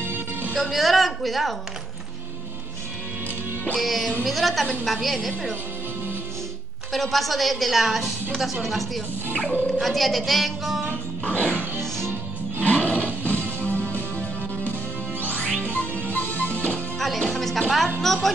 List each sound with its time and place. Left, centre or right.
0.0 s music: right
0.6 s a woman's voice: centre
3.8 s a woman's voice: centre
6.9 s a woman's voice: centre
9.3 s speech: left
9.7 s speech: centre
11.2 s music: left
12.6 s a sound: left
13.6 s music: left
17.4 s music: centre
18.0 s a woman's voice: centre